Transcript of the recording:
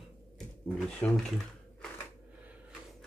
Блесенки.